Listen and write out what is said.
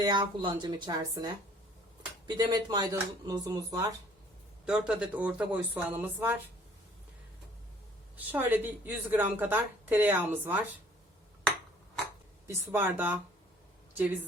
Yağ kullanacağım içerisine. Bir demet maydanozumuz var. 4 adet orta boy soğanımız var. Şöyle bir 100 gram kadar tereyağımız var. Bir su bardağı ceviz.